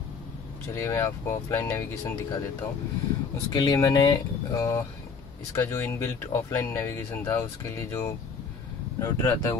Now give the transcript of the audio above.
चलिए मैं आपको ऑफलाइन नेविगेशन दिखा देता हूँ। उसके लिए मैंने इसका जो inbuilt offline navigation था उसके लिए जो राउटर आता है।